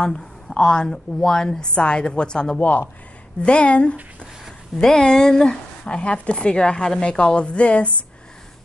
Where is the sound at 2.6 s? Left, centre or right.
Left.